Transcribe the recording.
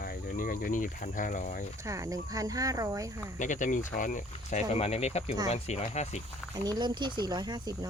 ตัวนี้ก็อยู่นี่1,500 ค่ะ1,500ค่ะ แล้วก็จะมีช้อนเนี่ยไซส์ประมาณเล็กๆครับอยู่ประมาณ450 อันนี้เริ่มที่ 450เนาะ